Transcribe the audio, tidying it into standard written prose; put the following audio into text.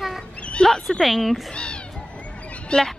Lots of things left.